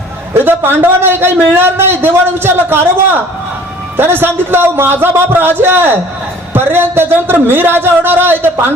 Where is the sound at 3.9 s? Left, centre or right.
Right.